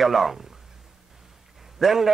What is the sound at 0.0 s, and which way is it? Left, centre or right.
Speech, centre.